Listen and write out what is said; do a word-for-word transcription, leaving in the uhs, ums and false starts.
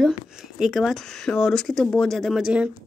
एक बात, और उसके तो बहुत ज़्यादा मज़े हैं।